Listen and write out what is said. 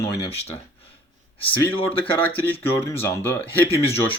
Oynamıştı. Civil War'da karakteri ilk gördüğümüz anda hepimiz coşmuştuk.